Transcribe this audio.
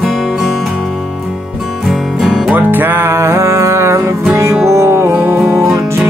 And what kind of reward do